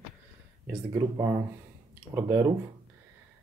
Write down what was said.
Jest grupa orderów.